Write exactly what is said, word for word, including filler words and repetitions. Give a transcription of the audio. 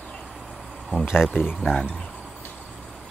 คงใช้ไปอีกนาน